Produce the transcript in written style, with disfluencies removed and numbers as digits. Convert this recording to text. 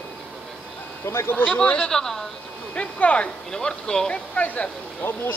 Tomek, obłożyłeś? Chyba, że do nas. Szybko! Ino mordko. Szybko ze. Obłóż.